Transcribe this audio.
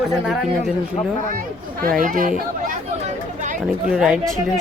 আমাদের বিনোদনগুলো রাইডে অনেকগুলো রাইড ছিল।